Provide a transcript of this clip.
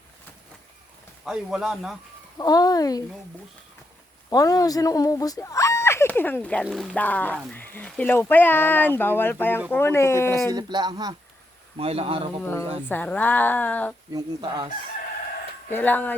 Ay, wala na. Ay. Inubos. Ano, sinong umubos? Ay, ang ganda. Yan. Hilaw pa yan. Bawal pa yan Ito po kunin. pinasilip lang ha. Mga ilang araw pa po yan. Sarap. Yung kung taas. Kailangan.